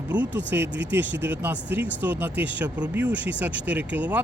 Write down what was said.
Брутто, це 2019 рік, 101 тисяча пробігу, 64 кВт.